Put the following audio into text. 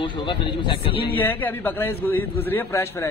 गोश्त होगा फ्रिज में चेक कर लेंगे। ये है कि अभी बकरा ईद गुजरी है, फ्रेश।